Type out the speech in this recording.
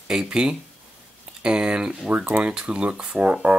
AP, and we're going to look for